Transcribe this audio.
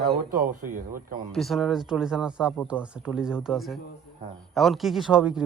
হ্যাঁ, ওর তো অবশ্যই আছে, ওর কেমন না। পিছনের ওই টলি চানার চাপও তো আছে, টলি যেহেতু আছে। হ্যাঁ। এখন কি কি সব বিক্রি?